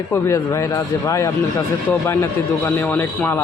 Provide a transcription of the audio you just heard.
কবিরাজ ভাইরা যে ভাই আপনার কাছে তো বাইনাতি দোকানে অনেক মাল।